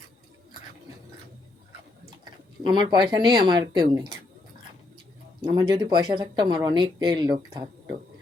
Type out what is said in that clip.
আমার পয়সা নেই, আমার কেউ নেই। আমার যদি পয়সা থাকতো আমার অনেক লোক থাকতো।